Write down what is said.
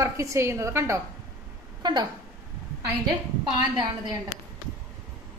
Work ചെയ്യുന്നത് കണ്ടോ? കണ്ടോ? അതിന്റെ പാൻറ്റാണ് വേണ്ടത്.